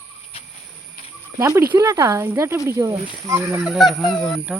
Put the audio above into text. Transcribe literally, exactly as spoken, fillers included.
ഞാൻ പിടിക്കൂല കേട്ടാ, ഇതായിട്ട് പിടിക്കുള്ളൂ. നമ്മൾ ഇറങ്ങാൻ പോകട്ടോ.